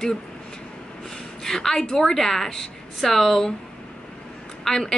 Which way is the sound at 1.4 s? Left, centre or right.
Centre.